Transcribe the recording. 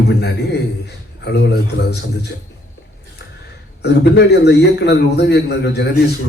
பின்னாடி அலுவலகத்தில் சந்தித்தேன். அதுக்கு பின்னாடி அந்த இயக்குநர்கள், உதவி இயக்குநர்கள் ஜெகதீஷ்.